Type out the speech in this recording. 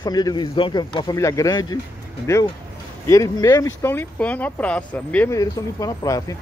Família de Luizão, que é uma família grande, entendeu? E eles mesmo estão limpando a praça, mesmo eles estão limpando a praça.